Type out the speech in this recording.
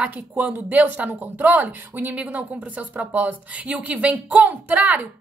Que quando Deus está no controle, o inimigo não cumpre os seus propósitos. E o que vem contrário